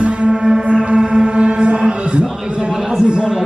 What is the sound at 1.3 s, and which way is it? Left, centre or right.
Music, right.